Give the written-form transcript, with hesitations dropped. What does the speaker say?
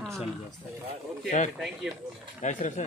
Sir. Thank you. Sir.